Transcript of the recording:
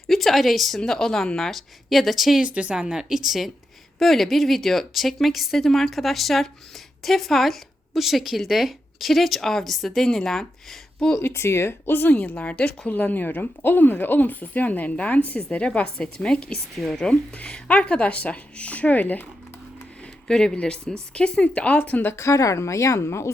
Ütü arayışında olanlar ya da çeyiz düzenler için böyle bir video çekmek istedim arkadaşlar. Tefal bu şekilde kireç avcısı denilen bu ütüyü uzun yıllardır kullanıyorum. Olumlu ve olumsuz yönlerinden sizlere bahsetmek istiyorum. Arkadaşlar şöyle görebilirsiniz. Kesinlikle altında kararma, yanma.